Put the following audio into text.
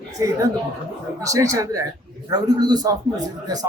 ಇನ್ನೊಂದು ವಿಶೇಷ ಅಂದರೆ ರೌಡಿಗಳಿಗೂ ಸಾಫ್ಟ್ನೆಸ್ ಇರುತ್ತೆ.